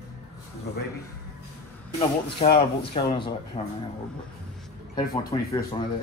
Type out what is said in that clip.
There's my baby. When I bought this car when I was like, I don't know how old, but I had it for my 21st, I know that.